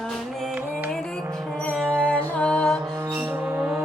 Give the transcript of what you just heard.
খেলা।